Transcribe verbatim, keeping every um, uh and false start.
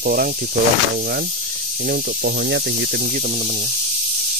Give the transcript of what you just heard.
Porang di bawah naungan. Ini untuk pohonnya tinggi-tinggi teman-teman ya.